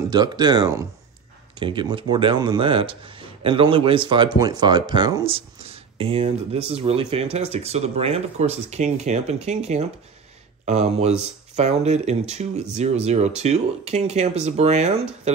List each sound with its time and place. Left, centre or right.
0.1 s speech: centre